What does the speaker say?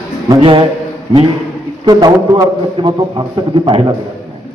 म्हणजे मी इतकं down to earth व्यक्तिमत्व फारसं कधी पाहायला मिळत नाही.